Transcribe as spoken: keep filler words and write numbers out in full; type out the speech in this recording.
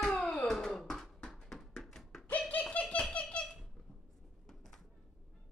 Kick, kick, kick, kick, kick, kick.